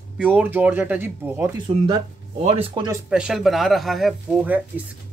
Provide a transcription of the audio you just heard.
Pure georgette है जी, बहुत ही सुंदर। और इसको जो स्पेशल बना रहा है वो है इस।